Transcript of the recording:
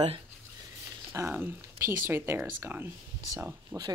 The piece right there is gone. So we'll figure.